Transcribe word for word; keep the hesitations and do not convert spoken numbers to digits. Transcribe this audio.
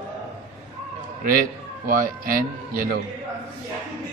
Red, white and yellow.